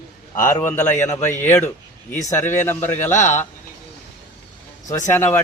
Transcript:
687 ఈ survey number గల శ్మశాన.